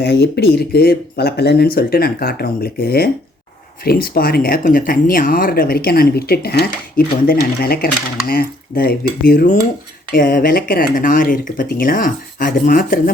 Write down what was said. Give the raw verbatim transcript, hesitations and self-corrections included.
எப்படி இருக்குது பளபளன்னு சொல்லிட்டு நான் காட்டுறேன் உங்களுக்கு. ஃப்ரெண்ட்ஸ் பாருங்கள், கொஞ்சம் தண்ணி ஆறுற வரைக்கும் நான் விட்டுட்டேன். இப்போ வந்து நான் விளக்குறேன் பாருங்களேன். இந்த வெறும் விளக்குற அந்த நார் இருக்குது பார்த்தீங்களா, அது மாத்திரம்தான்.